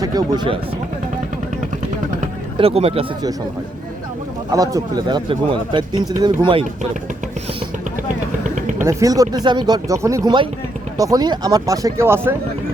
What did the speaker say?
কেউ বসে আছে, এরকম একটা সিচুয়েশন হয়। আমার চোখ খুলে যায়, রাত্রে ঘুমাই না, প্রায় 3-4 দিন আমি ঘুমাইনি এরকম। মানে ফিল করতেছি আমি যখনই ঘুমাই তখনই আমার পাশে কেউ আছে।